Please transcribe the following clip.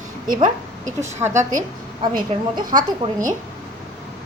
এবার একটু সাদা তেল আমি এটার মধ্যে হাতে করে নিয়ে।